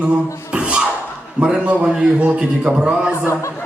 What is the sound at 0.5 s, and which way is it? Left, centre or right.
Music, centre.